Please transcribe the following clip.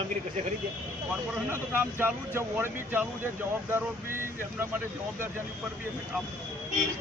કામગીરી કરશે ખરી છે? કોર્પોરેશનના તો કામ ચાલુ જ છે, વોર્ડ બી ચાલુ છે, જવાબદારો બી એમના માટે જવાબદાર છે, એની ઉપર બી અમે કામ.